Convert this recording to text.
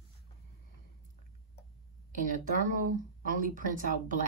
And the thermal only prints out black.